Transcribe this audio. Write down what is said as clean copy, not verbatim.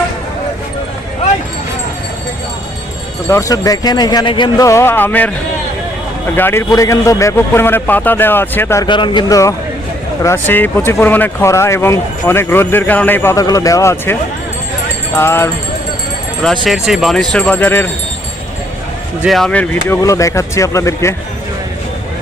তো দর্শক দেখেন, এখানে কিন্তু আমের গাড়ির পরে কিন্তু ব্যাপক পরিমাণে পাতা দেওয়া আছে। তার কারণ কিন্তু রাজশাহী প্রচুর পরিমাণে খরা এবং অনেক রোদের কারণে এই পাতাগুলো দেওয়া আছে। আর রাজশাহীর সেই বানেশ্বর বাজারের যে আমের ভিডিওগুলো দেখাচ্ছি আপনাদেরকে।